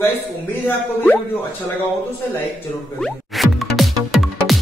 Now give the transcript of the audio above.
Guys उम्मीद है आपको मेरा वीडियो अच्छा लगा हो तो उसे लाइक जरूर कर दें।